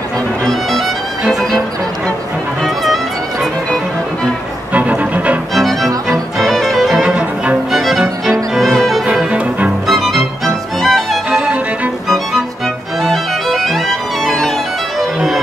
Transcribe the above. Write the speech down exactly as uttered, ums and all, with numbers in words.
(no speech)